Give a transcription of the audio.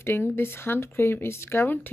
This hand cream is guaranteed.